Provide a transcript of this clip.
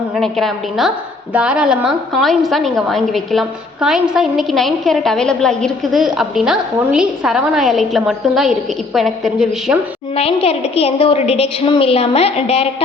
நினைக்கிறேன் அப்படின்னா தாராளமாக காயின்ஸாக நீங்கள் வாங்கி வைக்கலாம். காயின்ஸாக இன்றைக்கி 9 கேரட் அவைலபிளாக இருக்குது அப்படின்னா ஒன்லி சரவணா எலைட்டில் மட்டும்தான் இருக்குது. இப்போ எனக்கு தெரிஞ்ச விஷயம். 9 கேரட்டுக்கு எந்த ஒரு டிடெக்ஷனும் இல்லாமல் டேரெக்டாக.